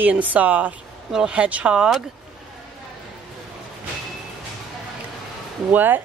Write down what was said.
And soft. Little hedgehog. What